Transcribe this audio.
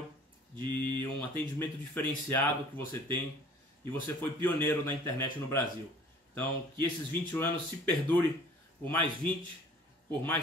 De um atendimento diferenciado que você tem e você foi pioneiro na internet no Brasil. Então, que esses 20 anos se perdure por mais 20, por mais.